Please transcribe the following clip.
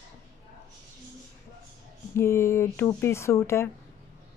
ये 2 piece suit है।